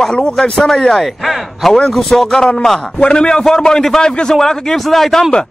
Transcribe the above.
Wax lagu qaybsanayaae, haweenku soo qaran maaha. Warnimiya 4.5 kasan walaa ka qiibsadahay tanba.